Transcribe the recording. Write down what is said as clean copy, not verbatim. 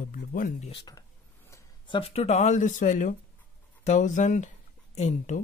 W1, dear student. Substitute all this value, 1000 into.